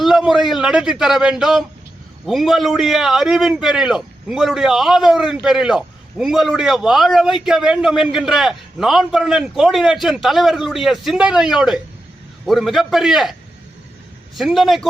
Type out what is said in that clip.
நல்ல முறையில் நடத்தி தர வேண்டும். உங்களுடைய அறிவின் பேரிலும் உங்களுடைய ஆதரவின் பேரிலும் உங்களுடைய வாழ வைக்க வேண்டும் என்கின்ற நான் பர்மனன்ட் கோஆர்டினேஷன் தலைவர்களுடைய சிந்தனையோடு ஒரு மிகப்பெரிய சிந்தனை.